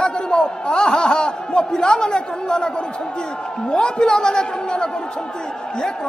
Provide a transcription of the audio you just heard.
କରିବ। ଆହା ହା, ମୋ ପିଲାମାନେ କ୍ରନ୍ଦନ କରୁଛନ୍ତି, ମୋ ପିଲାମାନେ କ୍ରନ୍ଦନ କରୁଛନ୍ତି। ଇଏ।